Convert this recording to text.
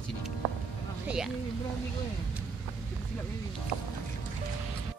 Sini. Ya.